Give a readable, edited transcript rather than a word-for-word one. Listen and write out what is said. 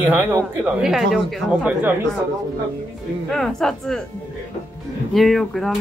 2杯で OK だね。 2杯で OK だ。 OK。じゃあ、ミスうん、2つ。ニューヨークだ。